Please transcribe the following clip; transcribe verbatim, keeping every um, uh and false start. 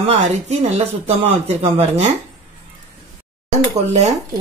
அரிச்சு நல்லா சுத்தமாக வச்சுருக்கோம் பாருங்க. அந்த கொள்ளை.